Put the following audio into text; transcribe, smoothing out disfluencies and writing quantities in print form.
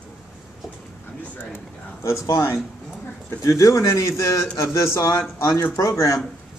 I'm just writing it down. That's fine. If you're doing any of this on your program,